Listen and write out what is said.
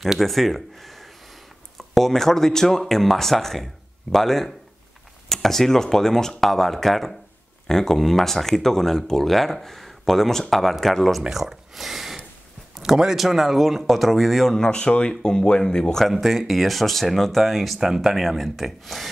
Es decir, o mejor dicho, en masaje, ¿vale? Así los podemos abarcar, con un masajito con el pulgar, podemos abarcarlos mejor. Como he dicho en algún otro vídeo, no soy un buen dibujante y eso se nota instantáneamente.